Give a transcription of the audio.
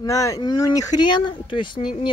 Ну не хрен, то есть не